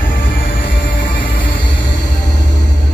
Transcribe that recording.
(no speech)